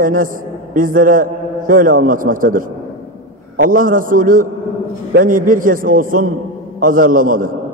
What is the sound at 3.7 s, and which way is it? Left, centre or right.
A man's voice, right.